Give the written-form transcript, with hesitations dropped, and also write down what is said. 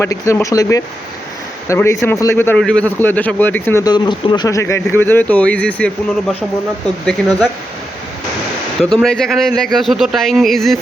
Tick চিহ্ন বসা লিখবে, তারপরে এই মাসা লিখবে, তারপর ডিভাইস করলে সবগুলো টিক চিহ্ন। তো তোমরা সরাসরি গাড়ি থেকে পেয়ে যাবে। তো ইজিসি এর পূর্ণরূপ বা সম্পূর্ণ তো দেখে নেওয়া যাক। তো তোমরা এই যেখানে দেখতে পাচ্ছ, তো টাইং ইজি।